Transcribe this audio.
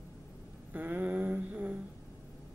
Mm-hmm.